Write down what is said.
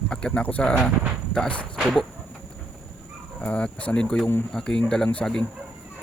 Akyat na ako sa taas, sa kubo. At pasanin ko yung aking dalang saging.